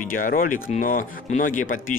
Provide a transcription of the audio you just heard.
Видеоролик, но многие подписчики